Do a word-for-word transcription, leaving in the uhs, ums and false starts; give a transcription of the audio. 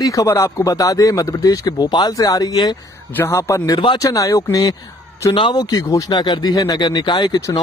खबर आपको बता दें मध्य प्रदेश के भोपाल से आ रही है, जहां पर निर्वाचन आयोग ने चुनावों की घोषणा कर दी है। नगर निकाय के चुनाव।